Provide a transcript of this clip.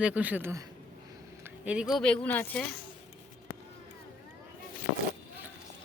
দেখুন শুধু, এদিকেও বেগুন আছে।